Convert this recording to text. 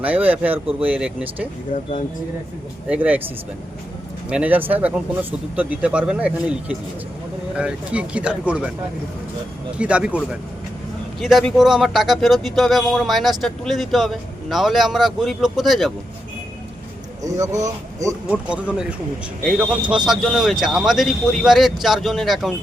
থানায়ও FIR করবো এর এগনেস্টে। Egra Axis bank manager সাহেব এখন কোনো সদুত্তর দিতে পারবে না, এখানে লিখে দিয়েছে। কি কি দাবি করবেন? কি দাবি করবেন? কি দাবি করবো? আমার টাকা ফেরত দিতে হবে এবং ওর মাইনাসটা তুলে দিতে হবে, না হলে আমরা গরিব লোক কোথায় যাব? এইরকম মোট কতজনের এরকম হচ্ছে? এইরকম 6-7 জনের হয়েছে, আমাদেরই পরিবারের 4 জনের অ্যাকাউন্ট।